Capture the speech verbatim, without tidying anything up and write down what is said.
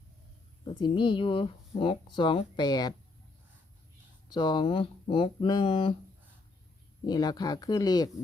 ก็สิมีอยู่หกสองแปด สองหกหนึ่ง นี่แหละค่ะคือเลข